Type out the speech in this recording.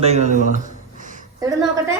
എവിടെ നോക്കട്ടെ.